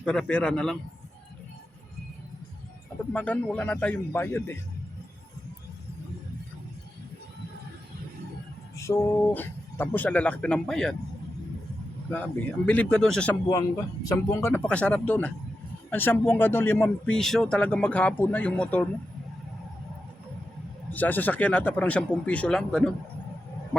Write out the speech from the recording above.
Pera-pera na lang. Dapat magan, wala na tayong bayad eh. So, tapos ang lalaki pa ng bayad. Grabe. Ang bilib ka doon sa Zamboanga. Zamboanga, napakasarap doon ah. Ang Zamboanga doon, 5 piso, talaga maghapon na yung motor mo. Sa sasakyan ata parang 10 piso lang, ganun.